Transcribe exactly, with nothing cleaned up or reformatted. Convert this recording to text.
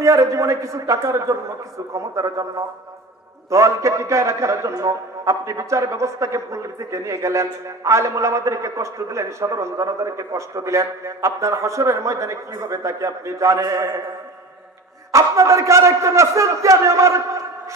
দুনিয়ার জীবনে কিছু টাকার জন্য, কিছু ক্ষমতার জন্য, দলকে টিকায় রাখার জন্য আপনি বিচার ব্যবস্থাকে ভুল দিকে নিয়ে গেলেন, আলেম ওলামাদেরকে কষ্ট দিলেন, সাধারণ জনতাদেরকে কষ্ট দিলেন। আপনার হাসরের ময়দানে কি হবে তাকে আপনি জানেন। আপনাদেরকে আরেকটা মেসেজ দিয়ে আমি আমার।